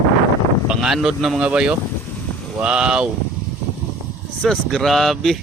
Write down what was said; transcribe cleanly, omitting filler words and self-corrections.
Panganod na, mga bay, oh. Wow. Sus, grabe.